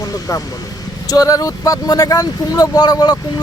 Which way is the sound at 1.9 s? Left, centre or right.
Left.